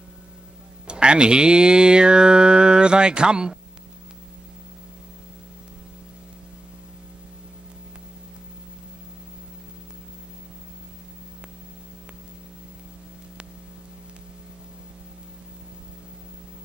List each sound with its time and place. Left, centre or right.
0.8 s music: right